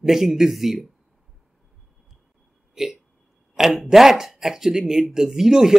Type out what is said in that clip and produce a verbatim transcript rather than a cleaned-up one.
making this zero. Okay, and that actually made the zero here.